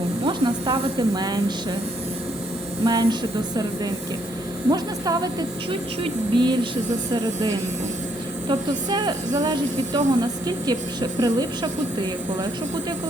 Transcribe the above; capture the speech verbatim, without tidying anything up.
Можна ставити менше, менше до серединки. Можна ставити чуть-чуть більше за серединку. Тобто все залежить від того, наскільки прилипша кутикула. Якщо кутикула